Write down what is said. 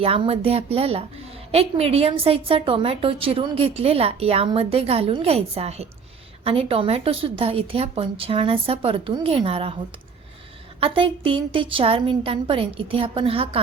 यामध्ये आपल्याला एक मीडियम साईजचा टोमॅटो चिरून घेतलेला यामध्ये घालून घ्यायचा आहे आणि टोमॅटोसुद्धा इथे आपण छान असा परतून घेणार आहोत. आता एक 3 ते 4 मिनिटांपर्यंत इथे आपण हा